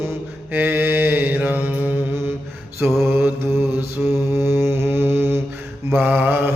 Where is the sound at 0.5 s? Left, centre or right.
Right.